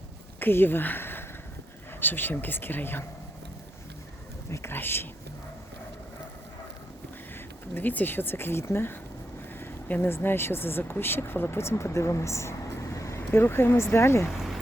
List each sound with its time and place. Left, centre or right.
0.3 s speech: left
4.5 s speech: left
7.7 s speech: left
9.6 s a sound: left
10.2 s speech: left
13.3 s speech: left
14.3 s a sound: centre